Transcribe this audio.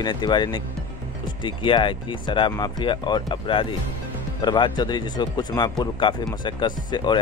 विनय तिवारी ने पुष्टि किया है कि शराब माफिया और अपराधी प्रभात चौधरी, जिसको कुछ माह पूर्व काफ़ी मशक्कत से और।